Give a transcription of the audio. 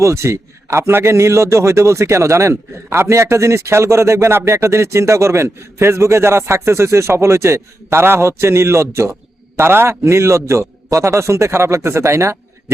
বলছি, আপনাকে নির্লজ্জ হইতে বলছি কেন জানেন? আপনি একটা জিনিস খেয়াল করে দেখবেন, আপনি একটা জিনিস চিন্তা করবেন, ফেসবুকে যারা সাকসেস হয়েছে, সফল হয়েছে, তারা হচ্ছে নির্লজ্জ, তারা নির্লজ্জ। কথাটা শুনতে খারাপ লাগতেছে তাই না?